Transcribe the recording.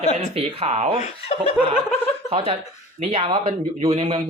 จะเป็นสีขาว เขาจะนิยามว่าเป็นอยู่ในเมือง